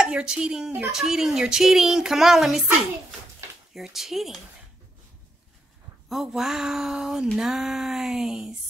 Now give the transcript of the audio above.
You're cheating, you're cheating, you're cheating. Come on, let me see. You're cheating. Oh, wow, nice.